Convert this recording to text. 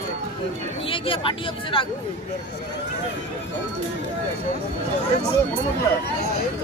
নিয়ে গিয়ে পার্টি অফিসে রাখবো।